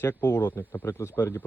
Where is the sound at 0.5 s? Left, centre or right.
Left.